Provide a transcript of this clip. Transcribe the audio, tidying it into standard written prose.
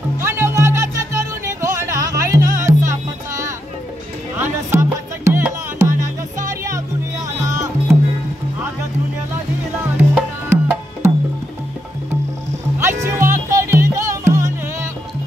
आणि वाघाचा करून घोडा आईना सापाचा, आणि सापाचा केला नाडा ग साऱ्या दुनियाला, आग दुनियाला दिला वेडा. अशी वाकडी ग मान.